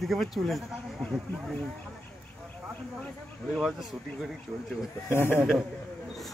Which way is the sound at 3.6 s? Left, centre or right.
Centre.